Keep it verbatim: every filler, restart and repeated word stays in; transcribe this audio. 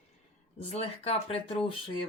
Злегка притрушуємо.